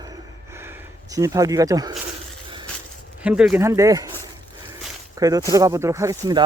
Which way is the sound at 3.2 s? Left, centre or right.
Centre.